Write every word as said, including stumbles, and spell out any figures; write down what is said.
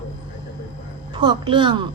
พวกเรื่อง